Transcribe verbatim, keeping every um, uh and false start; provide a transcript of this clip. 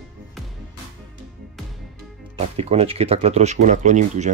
Tak ty konečky takhle trošku nakloním tu.